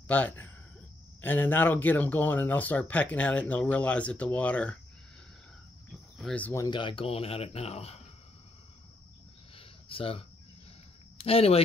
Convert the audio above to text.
And then that'll get them going, and they'll start pecking at it, and they'll realize that the water, there's one guy going at it now. So anyway,